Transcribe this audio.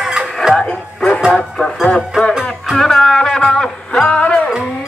咲いて咲かせていつまでも。